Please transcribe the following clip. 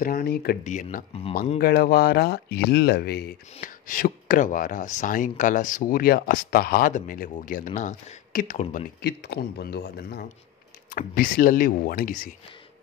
ಇಂದ್ರಾಣಿ ಕಡ್ಡಿಯನ್ನು ಮಂಗಳವಾರ ಇಲ್ಲವೇ ಶುಕ್ರವಾರ ಸಾಯಂಕಾಲ ಸೂರ್ಯ ಅಸ್ತ ಆದ ಮೇಲೆ ಹೋಗಿ ಅದನ್ನು ಕಿತ್ಕೊಂಡು ಬನ್ನಿ. ಕಿತ್ಕೊಂಡು ಬಂದು ಅದನ್ನು ಬಿಸಿಲಲ್ಲಿ ಒಣಗಿಸಿ.